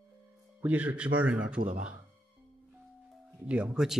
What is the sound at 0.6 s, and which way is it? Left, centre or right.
Speech, right.